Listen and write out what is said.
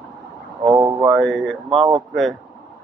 Ovaj, malo pre.